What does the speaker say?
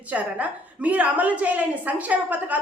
ఇచ్చారనా? మీరు అమలు చేయలేని సంక్షేమ పథకాలు.